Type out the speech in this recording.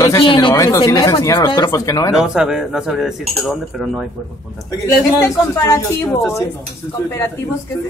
Entonces, en el momento sí les enseñaron los cuerpos que no eran. No sabría decirte dónde, pero no hay cuerpos contaminados. Este comparativo que se